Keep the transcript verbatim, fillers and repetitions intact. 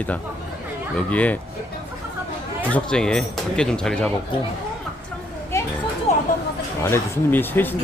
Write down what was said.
여기에 구석쟁이에 밖에 좀 자리 잡았고, 네. 안에도 손님이 셋인데.